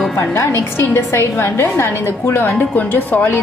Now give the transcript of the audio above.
பண்ணலாம். நெக்ஸ்ட் இந்த சைடு வந்து நான் இந்த கூழை வந்து கொஞ்சம் சாலிட்.